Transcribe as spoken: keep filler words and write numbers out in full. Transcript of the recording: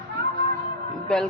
Well.